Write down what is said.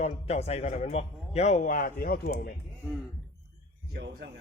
ตอนเจ้าใส่ตอนนั้นแมันบ่ที่เฮาว่าที่เฮาถ่วงไหม เขียวซ้ำกัน